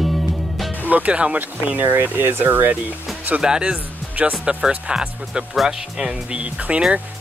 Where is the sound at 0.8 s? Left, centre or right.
Right.